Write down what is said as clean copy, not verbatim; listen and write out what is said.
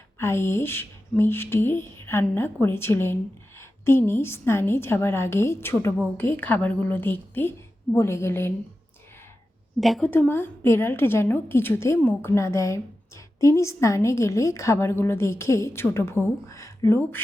পায়েস, মিষ্টি রান্না করেছিলেন। তিনি স্নানে যাবার আগে ছোট বউকে খাবারগুলো দেখতে বলে গেলেন, দেখো তো মা, বেড়ালটা যেন কিছুতে মুখ না দেয়। তিনি স্নানে গেলে খাবারগুলো দেখে ছোট বউ লোভ।